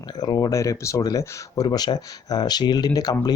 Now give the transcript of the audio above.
റോയുടെ ഒരു എപ്പിസോഡിൽ ഒരു പക്ഷേ ഷീൽഡിന്റെ കംപ്ലീറ്റ്.